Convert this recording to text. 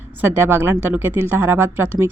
सध्या बागलाण तालुक्यातील ताहाराबाद प्राथमिक.